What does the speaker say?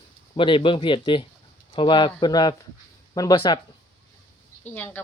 บ่ได้เบิ่งเพจติเพราะว่าเพิ่นว่ามันบ่ชัด อีหยังก็